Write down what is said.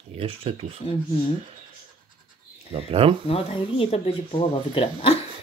Jeszcze tu są. Dobra. No, ta linie to będzie połowa wygrana.